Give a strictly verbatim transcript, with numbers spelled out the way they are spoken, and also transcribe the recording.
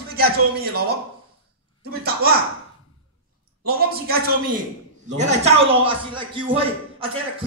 欲行做咩？罗龙，你欲答我？罗龙是行做咩？你来走路，还是来求火，还是来开？